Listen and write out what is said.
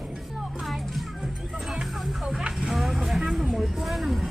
លក់ម៉េចក៏វាធំទៅ មួយខាំ6000ហ្នឹង។